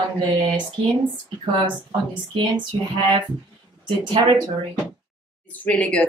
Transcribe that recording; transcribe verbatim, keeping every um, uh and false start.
On the skins, because on the skins you have the territory. It's really good.